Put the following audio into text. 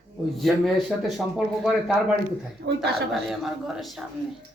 ওই যে মেয়ের সাথে সম্পর্ক করে তার বাড়ি কোথায়? ওই তার বাড়ি আমার ঘরের সামনে।